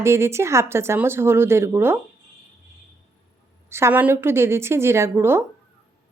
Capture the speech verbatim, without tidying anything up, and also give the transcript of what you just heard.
দিয়ে দিচ্ছি হাফ চা চামচ হলুদের গুঁড়ো, সামান্য একটু দিয়ে দিচ্ছি জিরা গুঁড়ো।